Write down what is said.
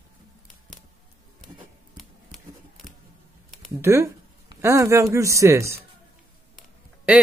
De 1,16.